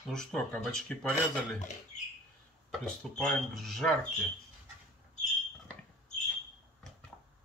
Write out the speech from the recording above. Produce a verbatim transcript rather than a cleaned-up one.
Ну что, кабачки порезали. Приступаем к жарке.